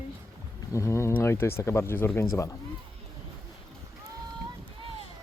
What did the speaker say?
No i to jest taka bardziej zorganizowana.